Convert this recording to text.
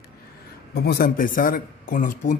Vamos a empezar con los puntos.